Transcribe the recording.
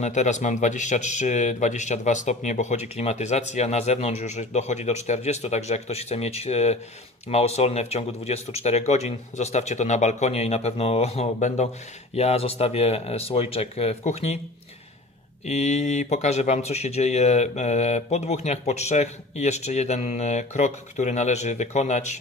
Teraz mam 23-22 stopnie, bo chodzi klimatyzacja. Na zewnątrz już dochodzi do 40, także jak ktoś chce mieć małosolne w ciągu 24 godzin, zostawcie to na balkonie i na pewno będą. Ja zostawię słoiczek w kuchni i pokażę Wam, co się dzieje po dwóch dniach, po trzech i jeszcze jeden krok, który należy wykonać.